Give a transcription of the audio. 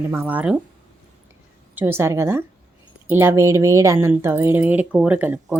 మా వారు. చూసారు కదా, ఇలా వేడి వేడి అన్నంతో వేడి వేడి కూర కలుపుకొని.